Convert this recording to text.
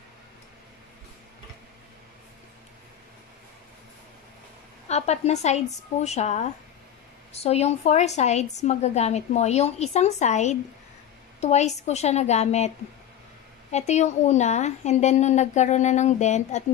Apat na sides po siya. So, yung 4 sides, magagamit mo. Yung isang side, twice ko siya nagamit. Ito yung una, and then nung nagkaroon na ng dent at